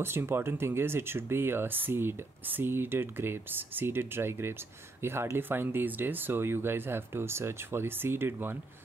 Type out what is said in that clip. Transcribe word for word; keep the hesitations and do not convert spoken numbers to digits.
Most important thing is it should be uh, seed, seeded grapes, seeded dry grapes. We hardly find these days, so you guys have to search for the seeded one.